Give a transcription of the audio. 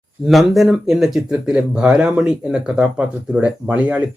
നന്ദനം എന്ന ചിത്രത്തിലെ ബാലാമണി എന്ന കഥാപാത്രത്തിലൂടെ മലയാളി